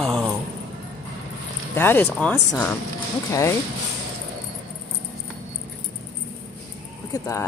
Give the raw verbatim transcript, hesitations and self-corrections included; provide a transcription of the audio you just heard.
That is awesome. Okay. Look at that.